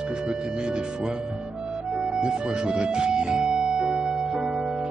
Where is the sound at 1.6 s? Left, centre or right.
Right.